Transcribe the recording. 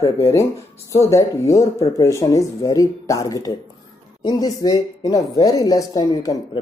Preparing so that your preparation is very targeted. In this way, in a very less time you can